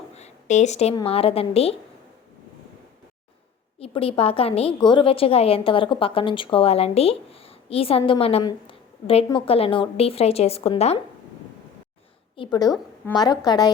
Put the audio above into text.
Taste ఏం మారదండి. ఇప్పుడు ఈ పాకాన్ని గోరువెచ్చగా అయ్యేంత వరకు పక్కనుంచుకోవాలండి. ఈ సందు మనం బ్రెడ్ ముక్కలను డీప్ ఫ్రై చేసుకుందాం. ఇప్పుడు మరొక కడాయి.